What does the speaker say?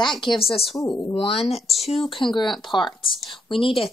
That gives us 1, 2 congruent parts. We need a